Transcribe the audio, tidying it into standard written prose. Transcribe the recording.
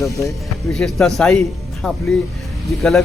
करतो आहे. विशेषतः साई आपली जी कला.